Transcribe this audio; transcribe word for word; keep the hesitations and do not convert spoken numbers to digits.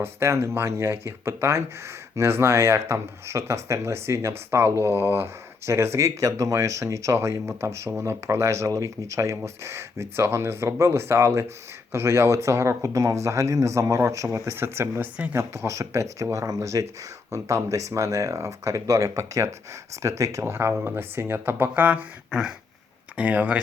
Росте, немає ніяких питань. Не знаю, як там, що там з тим насінням стало через рік. Я думаю, що нічого йому там, що воно пролежало рік, нічого йому від цього не зробилося. Але кажу, я оцього року думав взагалі не заморочуватися цим насінням, того що п'ять кілограмів лежить вон там десь в мене в коридорі пакет з п'ятьма кілограмами насіння табака.